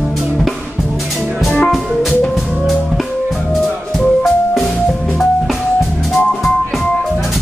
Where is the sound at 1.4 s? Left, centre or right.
Centre.